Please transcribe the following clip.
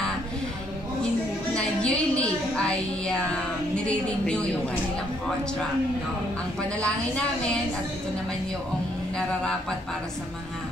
Na yearly ay nire-renew yung kanilang contract. No? Ang panalangin namin, at ito naman yung nararapat para sa mga